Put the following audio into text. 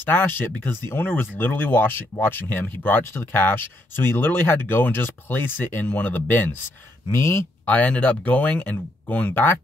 Stash it because the owner was literally watching him. He brought it to the cash, so he literally had to go and just place it in one of the bins. Me, I ended up going and going back.